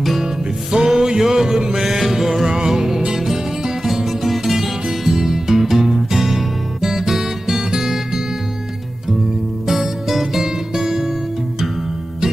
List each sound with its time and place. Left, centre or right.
0.2 s music: centre
3.2 s music: centre
9.7 s music: centre